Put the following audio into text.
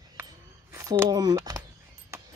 Form.